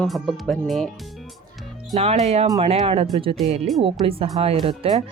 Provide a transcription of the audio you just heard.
ಹಬ್ಬಕ್ಕೆ ಬನ್ನಿ. ನಾಳೆಯ ಮಣೆ ಆಡೋದ್ರ ಜೊತೆಯಲ್ಲಿ ಓಕುಳಿ ಸಹ ಇರುತ್ತೆ.